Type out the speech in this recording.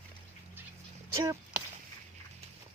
ชึบ